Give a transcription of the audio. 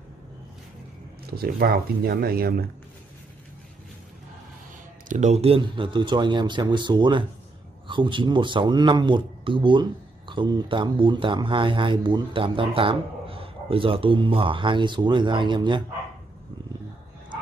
Tôi sẽ vào tin nhắn này anh em này. Đầu tiên là tôi cho anh em xem cái số này: 09165144 0848224888. Bây giờ tôi mở hai cái số này ra anh em nhé.